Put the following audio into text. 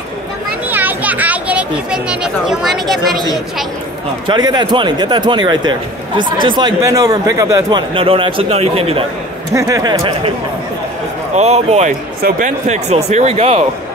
The money I get, I get to keep it, and then if you want to get money, you try yourself. Try to get that 20. Get that 20 right there. Just like bend over and pick up that 20. No, don't actually. No, you can't do that. Oh boy. So bent pixels. Here we go.